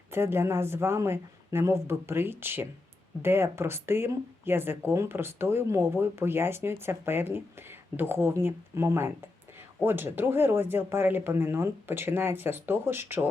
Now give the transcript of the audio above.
Це для нас з вами немов би притчі, де простим язиком, простою мовою пояснюються певні духовні моменти. Отже, другий розділ Параліпоменон починається з того, що